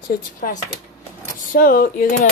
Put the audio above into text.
So it's plastic. So you're gonna